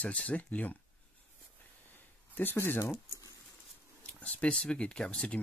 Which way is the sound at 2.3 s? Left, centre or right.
Left.